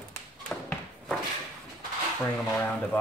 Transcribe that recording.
Bring them around to